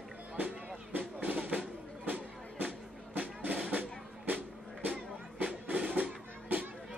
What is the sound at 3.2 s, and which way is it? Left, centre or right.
Drum, right.